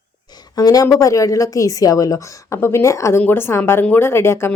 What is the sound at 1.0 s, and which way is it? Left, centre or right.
A woman's voice, left.